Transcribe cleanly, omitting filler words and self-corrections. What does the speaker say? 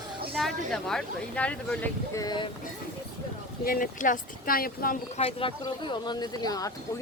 İleride de var. İleride de böyle yine plastikten yapılan bu kaydıraklar oluyor. Ona ne deniyor artık? Oyun.